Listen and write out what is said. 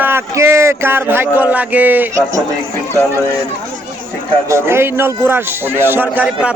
কে কার ভাগ্য লাগে। প্রাথমিক বিদ্যালয়ের শিক্ষাগুরু এই নলকুড়া সরকারি।